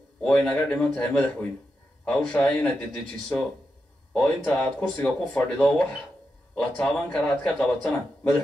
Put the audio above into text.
Way naga dhiman tahay, madaxweyne, hawshaa inaad dedejiso oo inta aad kursiga ku fadhido wax la taaban kara aad ka qabatana.